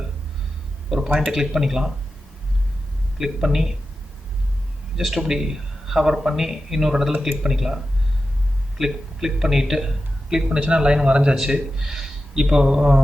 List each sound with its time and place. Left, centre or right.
0.9 s a sound: centre
1.3 s a man's voice: centre
3.2 s a man's voice: centre
4.9 s a man's voice: centre
8.8 s a man's voice: centre
10.6 s a man's voice: right